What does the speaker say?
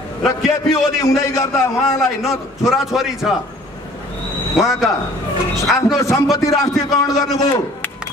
र KP ओली हुँदै गर्दा उहाँलाई न छोराछोरी छ, उहाँका आफ्नो सम्पत्ति राष्ट्रियकरण गर्नुभयो।